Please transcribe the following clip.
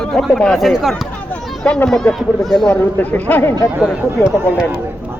মধ্যমাঠে 4 নম্বর jersey পরিহিত খেলোয়াড়ের উদ্দেশ্যে শাহিন হেড করে প্রতিহত করলেন।